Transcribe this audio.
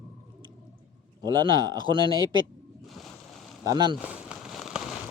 Wala na, ako na naipit. Tanan.